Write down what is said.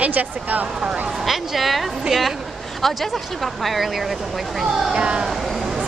And Jessica, of course. And Jess, yeah. Oh, Jess actually popped by earlier with her boyfriend. Yeah.